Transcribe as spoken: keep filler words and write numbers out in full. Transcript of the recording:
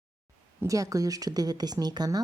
Дякую, що дивитесь мій канал.